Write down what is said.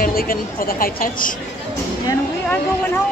Leaving for the high touch. And we are going home.